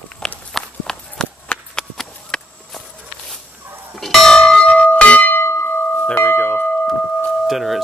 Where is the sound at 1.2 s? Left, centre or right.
Left.